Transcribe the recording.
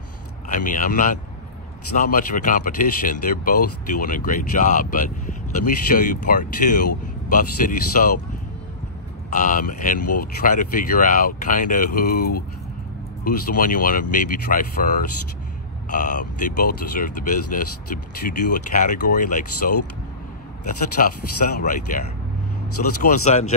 I mean, it's not much of a competition. They're both doing a great job, but let me show you part two, Buff City Soap, and we'll try to figure out kind of who's the one you want to maybe try first. They both deserve the business. To do a category like soap, that's a tough sell right there. So let's go inside and check.